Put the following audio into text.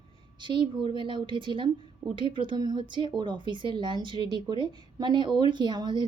সেই ভোরবেলা উঠেছিলাম, উঠে প্রথমে হচ্ছে ওর অফিসের লাঞ্চ রেডি করে, মানে ওর কি আমাদের।